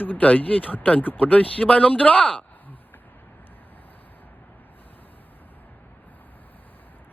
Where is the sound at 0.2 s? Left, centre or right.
Left.